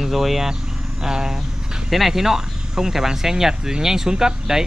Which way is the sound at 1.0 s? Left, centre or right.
Centre.